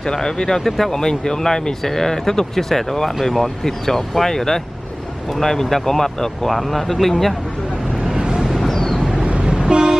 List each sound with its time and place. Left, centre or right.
0.1 s speech: centre
0.7 s speech: centre
0.9 s speech: left
8.4 s a sound: centre
9.1 s vehicle: right
9.6 s toot: right